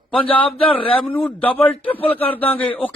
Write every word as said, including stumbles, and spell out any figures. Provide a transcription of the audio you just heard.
پنجاب دا revenue double triple کر داں گے۔ اوہ۔